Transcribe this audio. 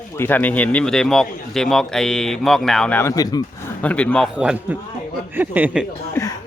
ที่ท่านได้เห็นนี่มันจะหมอกไอ้หมอกหนาวนะมันเป็นหมอกควัน